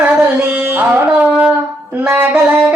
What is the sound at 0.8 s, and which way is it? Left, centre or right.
Carnatic music, right.